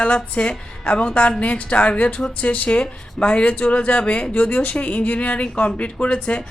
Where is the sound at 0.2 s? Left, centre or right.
Centre.